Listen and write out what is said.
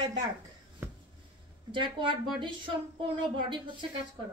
দাগ, jacquard body, সম্পূর্ণ body হচ্ছে কাজ করা।